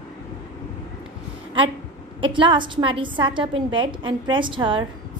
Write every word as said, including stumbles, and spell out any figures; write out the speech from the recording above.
At, at last Maddie sat up in bed and pressed her.